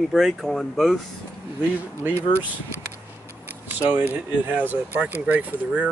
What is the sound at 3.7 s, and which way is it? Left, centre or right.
Speech, right.